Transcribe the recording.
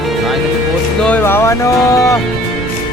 Finally पोहोचलोय भावानो.